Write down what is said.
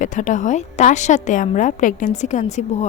ব্যথাটা হয়। তার সাথে আমরা প্রেগনেন্সি কনসিভ হওয়ার।